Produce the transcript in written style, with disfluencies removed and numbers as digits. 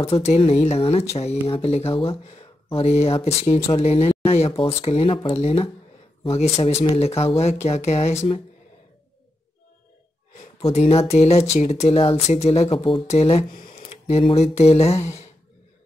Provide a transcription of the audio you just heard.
सरसों तेल नहीं लगाना चाहिए, यहाँ पे लिखा हुआ। और ये आप स्क्रीनशॉट ले लेना या पॉज कर लेना, पढ़ लेना। बाकी सब इसमें लिखा हुआ है क्या क्या है इसमें। पुदीना तेल है, चीड़ तेल है, अलसी तेल है, कपूर तेल है, निर्मुड़ी तेल है।